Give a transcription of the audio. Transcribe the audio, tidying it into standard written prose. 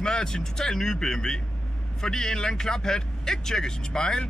Smadret sin total nye BMW, fordi en eller anden klaphat ikke tjekkede sin spejl.